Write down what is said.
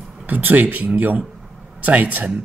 不坠平庸，在臣。